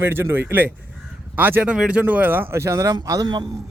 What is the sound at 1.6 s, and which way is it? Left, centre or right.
Speech, centre.